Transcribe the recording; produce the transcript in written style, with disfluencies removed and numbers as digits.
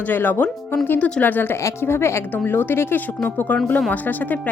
অনুযায়ী লবণ। এখন কিন্তু চুলার জালটা একইভাবে একদম লোতে রেখে শুকনো উপকরণগুলো মশলার সাথে প্রায়